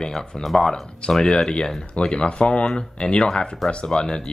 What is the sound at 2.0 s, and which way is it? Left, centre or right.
Speech, left.